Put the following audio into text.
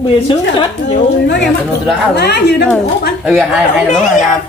Bia sướng chết. Nói nghe mắc cười quá như đám giỗ anh. Hai hai là đúng hai.